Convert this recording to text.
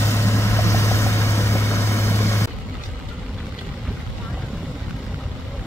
(no speech)